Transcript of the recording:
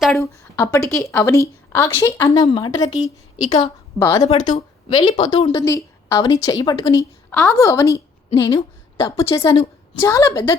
అప్పటికే అవని అక్షయ్ అన్న మాటలకి ఇక బాధపడుతూ వెళ్ళిపోతూ ఉంటుంది. అవని చెయ్యి పట్టుకుని, ఆగు అవని, నేను తప్పు చేశాను, చాలా పెద్ద.